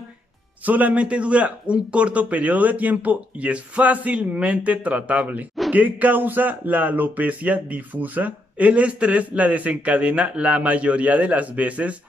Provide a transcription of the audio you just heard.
Solamente dura un corto periodo de tiempo y es fácilmente tratable. ¿Qué causa la alopecia difusa? El estrés la desencadena la mayoría de las veces.